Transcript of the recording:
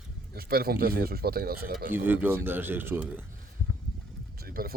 Już perfum też nie czuć po tej nocy na pewno. I wyglądasz jak człowiek. Czyli perfum.